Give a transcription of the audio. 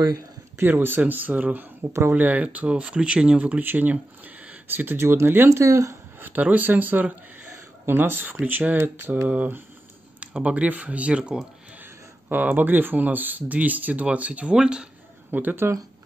Первый сенсор управляет включением-выключением светодиодной ленты. Второй сенсор у нас включает обогрев зеркала. Обогрев у нас 220 вольт. Вот это.